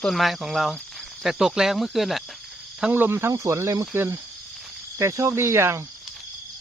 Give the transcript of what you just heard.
ต้นไม้ของเรา แต่ตกแรงเมื่อคืนอ่ะ ทั้งลมทั้งฝนเลยเมื่อคืน แต่โชคดีอย่าง